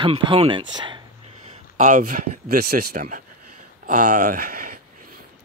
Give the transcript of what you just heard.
Components of the system.